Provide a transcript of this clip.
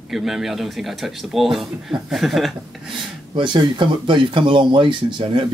Good memory. I don't think I touched the ball though. Well, so you've come a long way since then. Have